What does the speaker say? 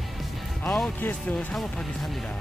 아웃캐스트 4 곱하기 4입니다.